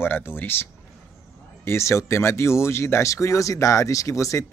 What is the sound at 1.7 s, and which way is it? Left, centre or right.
Speech, left.